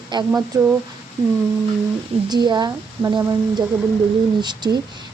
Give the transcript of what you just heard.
একমাত্র জিয়া, মানে আমার যাকে বলি মিষ্টি।